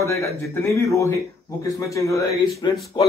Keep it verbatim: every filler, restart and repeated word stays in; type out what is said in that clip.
हो जाएगा, जितनी भी रो है वो किसमें चेंज हो जाएगी स्टूडेंट्स, कॉलम।